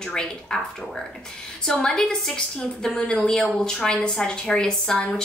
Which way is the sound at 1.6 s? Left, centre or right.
Centre.